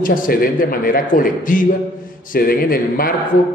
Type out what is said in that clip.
Se den de manera colectiva, se den en el marco.